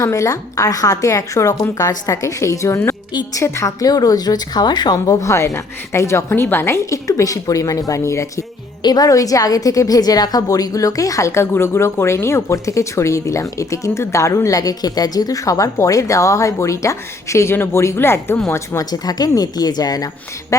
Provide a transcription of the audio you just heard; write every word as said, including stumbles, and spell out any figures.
ঝামেলা আর হাতে একশো রকম কাজ থাকে, সেই জন্য ইচ্ছে থাকলেও রোজ রোজ খাওয়া সম্ভব হয় না। তাই যখনই বানাই একটু বেশি পরিমাণে বানিয়ে রাখি। এবার ওই যে আগে থেকে ভেজে রাখা বড়িগুলোকে হালকা গুঁড়ো গুঁড়ো করে নিয়ে উপর থেকে ছড়িয়ে দিলাম। এতে কিন্তু দারুণ লাগে খেতে। আর যেহেতু সবার পরে দেওয়া হয় বড়িটা, সেই জন্য বড়িগুলো একদম মচমচে থাকে, নেতিয়ে যায় না।